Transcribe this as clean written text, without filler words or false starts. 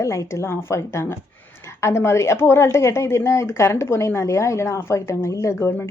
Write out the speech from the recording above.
லைட்டெல்லாம் of ஆகிட்டாங்க. அந்த மாதிரி. அப்போ ஒரு ஆள்கிட்ட கேட்டேன், இது என்ன, இது கரண்ட் போனேனாலையா இல்லைனா ஆஃப் ஆகிட்டாங்க? இல்லை, கவர்மெண்ட்.